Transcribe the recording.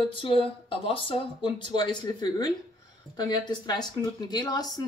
Dazu ein Wasser und 2 Esslöffel Öl. Dann wird das 30 Minuten gehen lassen.